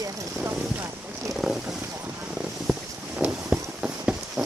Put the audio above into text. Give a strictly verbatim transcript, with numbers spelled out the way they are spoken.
很松软，而且很滑。